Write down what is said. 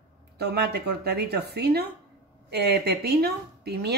Tomate cortadito fino, pepino, pimiento.